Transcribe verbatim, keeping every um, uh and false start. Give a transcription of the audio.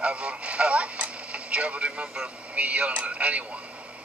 Ever, ever. What? Do you ever remember me yelling at anyone?